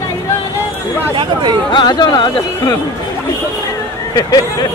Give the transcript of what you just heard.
हाँ, आ जाओ ना, आ जाओ।